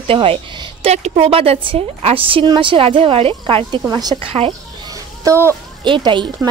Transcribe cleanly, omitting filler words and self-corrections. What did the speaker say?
হয়। তো একটা প্রবাদ আছে, আশ্বিন মাসে রাধে বাড়ে, কার্তিক মাসে খায়। তো এটাই।